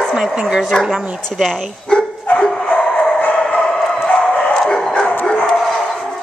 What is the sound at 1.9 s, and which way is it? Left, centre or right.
Dog, centre.